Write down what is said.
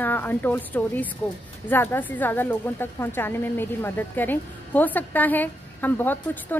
Untold stories को ज़्यादा से ज़्यादा लोगों तक पहुंचाने में मेरी मदद करें। हो सकता है हम बहुत कुछ तो